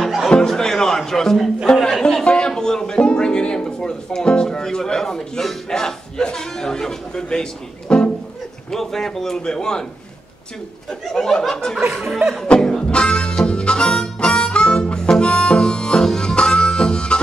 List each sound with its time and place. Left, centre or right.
0.0 s music: centre
0.3 s music: centre
1.7 s a sound: centre
2.2 s music: centre
7.9 s speech: centre
11.6 s speech: centre
12.4 s music: centre
13.5 s harmonica: centre